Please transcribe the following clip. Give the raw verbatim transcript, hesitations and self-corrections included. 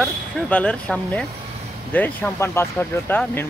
শৈবালের সামনে যে সাম্পান ভাস্কর্যটা নির্মাণ।